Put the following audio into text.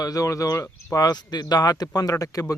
जवळजवळ 5 ते 10 ते 15% बग.